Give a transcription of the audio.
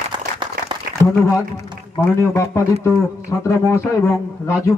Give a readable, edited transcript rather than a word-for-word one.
ধন্যবাদ মাননীয় বাপ্পাদিত্য সাঁতরা মহাশয় এবং রাজু।